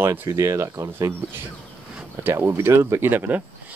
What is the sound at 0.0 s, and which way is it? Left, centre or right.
Speech, right.